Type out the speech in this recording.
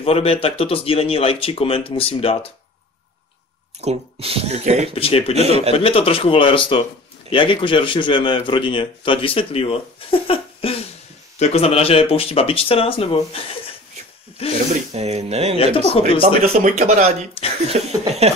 Tvorbě, tak toto sdílení, like či koment musím dát. Cool. Okay. Počkej, pojďme to trošku, vole, rosto. Jak jakože rozšiřujeme v rodině? To ať vysvětlí, vole. To jako znamená, že pouští babičce nás, nebo? To je dobrý. Nevím, Jak to pochopil jste? Babi, to jsou moji kamarádi.